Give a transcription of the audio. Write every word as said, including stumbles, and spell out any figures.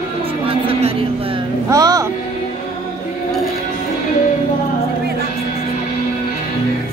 She wants somebody to love. Oh.